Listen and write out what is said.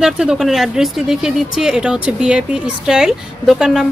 দোকানের অ্যাড্রেসটি দেখিয়ে দিচ্ছি। এটা হচ্ছে ভিআইপি স্টাইল, দোকান।